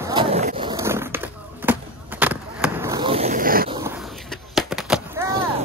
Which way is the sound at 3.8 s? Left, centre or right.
Centre.